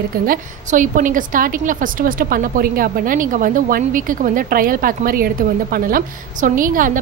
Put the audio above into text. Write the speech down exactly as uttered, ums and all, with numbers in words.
இருக்குங்க. ஸோ இப்போ நீங்கள் ஸ்டார்டிங்கில் ஃபஸ்ட்டு ஃபஸ்ட்டு பண்ண போகிறீங்க அப்படின்னா நீங்கள் வந்து ஒன் வீக்குக்கு வந்து ட்ரையல் பேக் மாதிரி எடுத்து வந்து பண்ணலாம். ஸோ நீங்கள் அந்த